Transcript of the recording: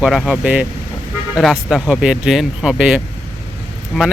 করা হবে, রাস্তা হবে, ড্রেন হবে, মানে।